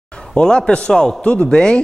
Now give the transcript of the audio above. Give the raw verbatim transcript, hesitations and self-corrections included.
Olá pessoal, tudo bem?